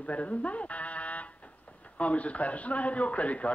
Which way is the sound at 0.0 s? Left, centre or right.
Left.